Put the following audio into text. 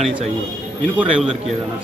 चाहिए, इनको रेगुलर किया जाना चाहिए।